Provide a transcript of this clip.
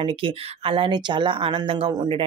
అలానే చాలా ఆనందంగా ఉండడానికి.